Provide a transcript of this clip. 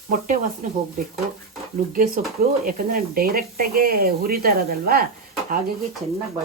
ಮೊಟ್ಟೆ ವಾಸನೆ ಹೋಗಬೇಕು ನುಗ್ಗೆ ಸೊಪ್ಪು, ಯಾಕಂದರೆ ನಾನು ಡೈರೆಕ್ಟಾಗೆ ಹುರಿತಾ ಇರೋದಲ್ವ, ಹಾಗಾಗಿ ಚೆನ್ನಾಗಿ.